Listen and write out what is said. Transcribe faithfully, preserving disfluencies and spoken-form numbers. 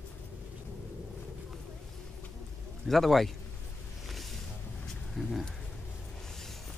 Is that the way? Yeah.